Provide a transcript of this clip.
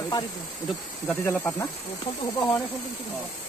এইটো জাতি জ্বালা পাত না? ফলটো হ'ব হোৱা নাই, ফলটো।